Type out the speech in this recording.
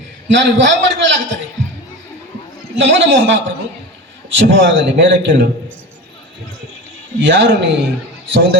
ನಾನು ವಿವಾಹ ಮಾಡಿಕೊಳ್ಳಲಾಗುತ್ತದೆ. ನಮೋ ನಮೋ ಮಹಾಪ್ರಭು. ಶುಭವಾಗಲಿ, ಮೇಲೆ ಕೇಳು. ಯಾರು ನೀ? ಸೌಂದರ್ಯ.